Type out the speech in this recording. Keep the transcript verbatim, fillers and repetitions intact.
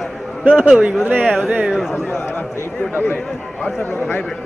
వదిలే వదిలే.